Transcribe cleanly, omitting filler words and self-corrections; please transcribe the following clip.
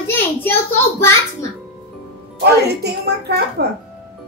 Gente, eu sou o Batman. Olha, ele tem uma capa.